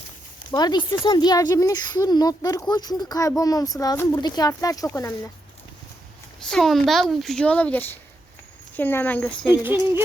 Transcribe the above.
Bu arada istiyorsan diğer cebine şu notları koy çünkü kaybolmaması lazım. Buradaki harfler çok önemli. Sonda ipucu olabilir. Şimdi hemen gösterelim. Üçüncü.